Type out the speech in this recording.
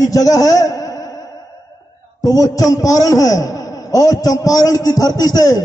जगह है तो वो चंपारण है, और चंपारण की धरती से।